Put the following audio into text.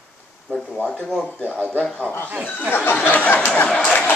But what about the other half, sir?